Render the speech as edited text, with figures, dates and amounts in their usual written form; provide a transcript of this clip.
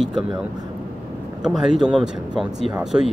咁樣。咁喺呢種咁嘅情況之下，雖然。